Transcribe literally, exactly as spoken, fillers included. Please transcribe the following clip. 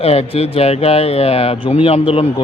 যে জায়গায় জমি আন্দোলন।